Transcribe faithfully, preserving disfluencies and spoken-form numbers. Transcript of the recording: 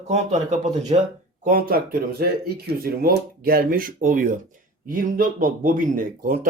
Kontağını kapatınca kontaktörümüze iki yüz yirmi volt gelmiş oluyor. yirmi dört volt bobinle kontak.